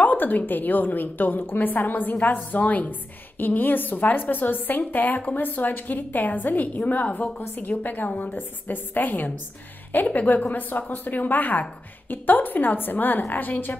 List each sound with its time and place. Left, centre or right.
0.0 s a woman's voice: left